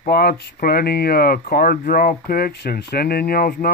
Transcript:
Spots, plenty of card draw picks, and send in y'all's numbers.